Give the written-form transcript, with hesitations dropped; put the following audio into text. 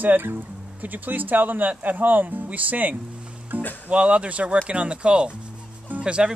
Said, could you please tell them that at home we sing while others are working on the coal? Because everybody